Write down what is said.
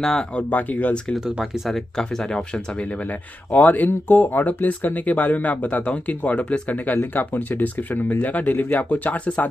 और बाकी गर्ल्स के लिए तो बाकी सारे काफ़ी सारे ऑप्शंस अवेलेबल है। और इनको ऑर्डर प्लेस करने के बारे में मैं आप बताता हूँ कि इनको ऑर्डर प्लेस करने का लिंक आपको नीचे डिस्क्रिप्शन में मिल जाएगा। डिलीवरी आपको 4 से 7